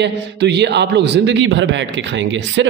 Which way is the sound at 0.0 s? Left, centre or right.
Right.